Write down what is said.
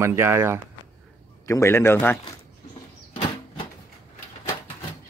Mình chuẩn bị lên đường thôi.